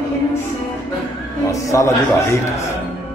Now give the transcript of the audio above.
A sala de barricas.